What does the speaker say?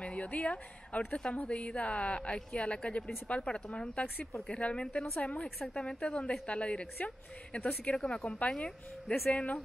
Mediodía. Ahorita estamos de ida aquí a la calle principal para tomar un taxi porque realmente no sabemos exactamente dónde está la dirección. Entonces quiero que me acompañen, deséenos.